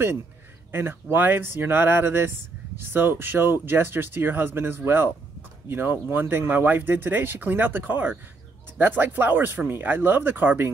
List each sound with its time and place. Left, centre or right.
0.7 s speech: right